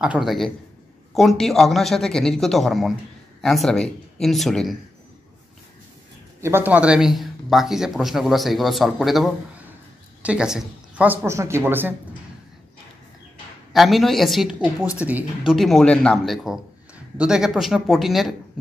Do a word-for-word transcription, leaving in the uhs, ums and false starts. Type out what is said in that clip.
আঠারো থেকে কোনটি অগ্নাশয় থেকে নির্গত হরমোন? অ্যান্সার হবে ইনসুলিন। এবার তোমাদের আমি বাকি যে প্রশ্নগুলো আছে এগুলো সলভ করে দেবো, ঠিক আছে। ফার্স্ট প্রশ্ন কি বলেছে? অ্যামিনো অ্যাসিড উপস্থিতি দুটি মৌলের নাম লেখো। দু দাগের প্রশ্ন, প্রোটিনের।